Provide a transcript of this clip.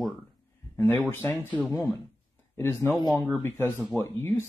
Word. And they were saying to the woman, "It is no longer because of what you